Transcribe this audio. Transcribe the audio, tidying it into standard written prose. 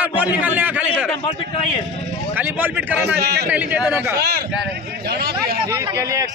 Ball निकालने का खाली sir, ball pit कराइए, खाली बॉल पिट कराना है, विकेट नहीं लीजिए दोनों का। जीत के लिए।